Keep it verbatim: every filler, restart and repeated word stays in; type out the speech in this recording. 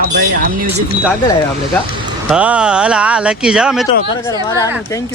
ભાઈ, આમની વજહથી તો આગળ આવ્યા આપણે કા. હા, અલા, આ લકી જા મિત્રો, ખરેખર મારે આનું thank.